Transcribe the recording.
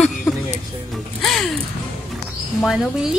मनो बिल्ली।